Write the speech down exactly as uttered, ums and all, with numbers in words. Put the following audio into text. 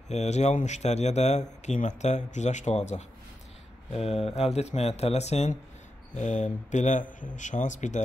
Real müştəriyə də qiymətdə güzəşt olacaq. Əldə etməyə tələsin. Belə şans bir də.